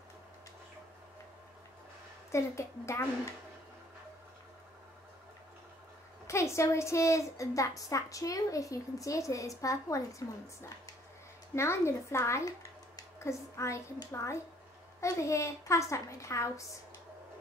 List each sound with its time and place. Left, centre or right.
2.3 s a woman's voice: left
6.2 s a woman's voice: left